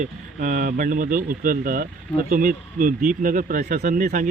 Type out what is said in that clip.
बंडमध्ये उचलता, तर तुम्ही दीपनगर प्रशासनने सांगितलं.